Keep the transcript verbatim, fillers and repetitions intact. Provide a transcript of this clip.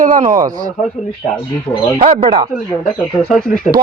জানোস? ছয়চল্লিশটা। হ্যাঁ বেটা। ছয়চল্লিশ, দেখো, ছয়চল্লিশটা।